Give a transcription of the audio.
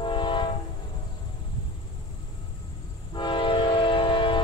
(no speech)